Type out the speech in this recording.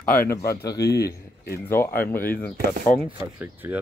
Eine Batterie in so einem riesen Karton verschickt wird.